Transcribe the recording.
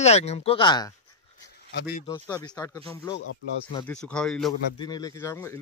जाएंगे, हमको कहा है। अभी दोस्तों अभी स्टार्ट करता हूँ ब्लॉग। अब प्लस नदी सूखा हुआ, ये लोग नदी नहीं लेके जाऊंगा।